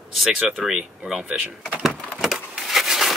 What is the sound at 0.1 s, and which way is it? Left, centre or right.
Speech, centre.